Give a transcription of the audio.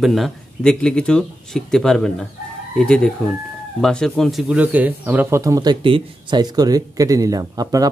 না, দেখলে কিছু শিখতে পারবেন না। এই যে দেখুন, বাঁশের কঞ্চিগুলোকে আমরা প্রথমত একটি সাইজ করে কেটে নিলাম। আপনারা।